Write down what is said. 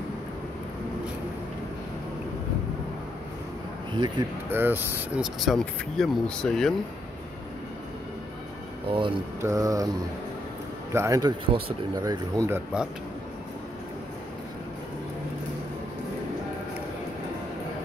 Hier gibt es insgesamt 4 Museen und der Eintritt kostet in der Regel 100 Baht.